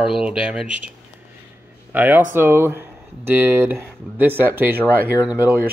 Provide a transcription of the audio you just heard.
A little damaged. I also did this Aiptasia right here in the middle. You're